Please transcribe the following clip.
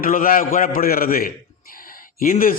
கூறப்படுகிறது. இந்து.